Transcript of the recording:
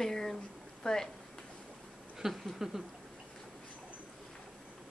Bare, but.